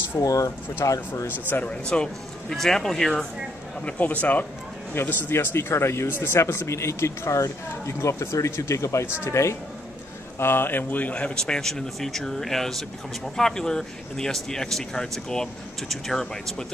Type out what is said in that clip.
For photographers, etc. And so the example here, I'm going to pull this out. You know, this is the SD card I use. This happens to be an 8 gig card. You can go up to 32 gigabytes today. And we'll have expansion in the future as it becomes more popular in the SDXC cards that go up to 2 terabytes. But